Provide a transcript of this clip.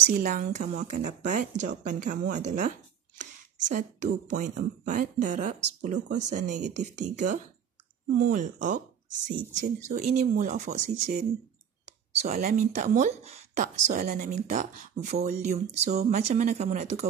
Silang, kamu akan dapat jawapan kamu adalah 1.4 darab 10 kuasa negatif 3 mol oksigen. So ini mole of oxygen. Soalan minta mol? Tak, soalan nak minta volume. So macam mana kamu nak tukar?